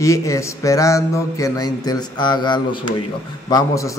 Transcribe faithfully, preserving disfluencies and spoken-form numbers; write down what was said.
Y esperando que Ninetales haga lo suyo. Vamos a